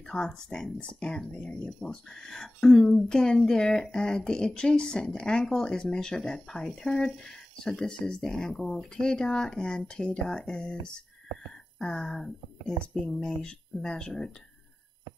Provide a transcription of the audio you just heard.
Constants and variables. Then the adjacent angle is measured at pi third. So this is the angle theta, and theta is being measured.